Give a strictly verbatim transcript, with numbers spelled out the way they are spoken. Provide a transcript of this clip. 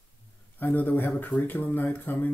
I know that we have a curriculum night coming.